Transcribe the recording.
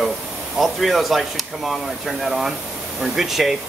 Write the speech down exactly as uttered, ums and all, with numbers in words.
All three of those lights should come on when I turn that on. We're in good shape.